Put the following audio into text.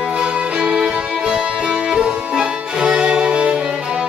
(no speech)